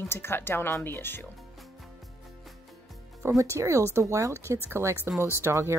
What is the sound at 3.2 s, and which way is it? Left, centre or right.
Speech, right.